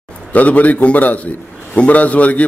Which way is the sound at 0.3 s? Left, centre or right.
Left.